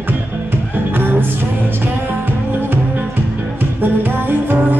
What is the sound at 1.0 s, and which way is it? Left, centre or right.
Music, right.